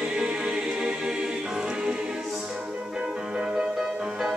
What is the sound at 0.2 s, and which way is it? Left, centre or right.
Music, centre.